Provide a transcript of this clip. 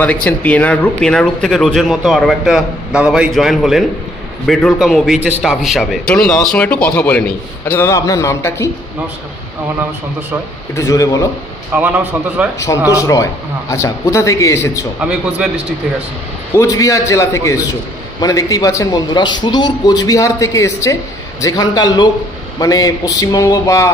দেখছেন PNR group. PNR group থেকে রোজের মতো আরও একটা দাদাভাই জয়েন হলেন বেডরোল কাম ওবিএইচ স্টাফ হিসাবে। চলুন দাদার সঙ্গে একটু কথা বলে নিই। আচ্ছা দাদা, আপনার নামটা কি? নমস্কার, আমার নাম সন্তোষ রয়। একটু জোরে বলো। আমার নাম সন্তোষ রয়। সন্তোষ রয়। হ্যাঁ। আচ্ছা, কোথা থেকে এসেছো? আমি কোচবিহার ডিস্ট্রিক্ট থেকে আসছি। কোচবিহার জেলা থেকে এসেছো। মানে দেখতেই পাচ্ছেন বন্ধুরা, সুদূর কোচবিহার থেকে এসছে, যেখানকার লোক মানে পশ্চিমবঙ্গ বা